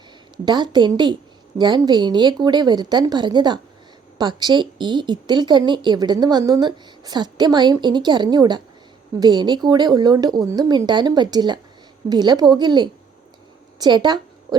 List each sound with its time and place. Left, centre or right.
0.4 s a woman's voice: centre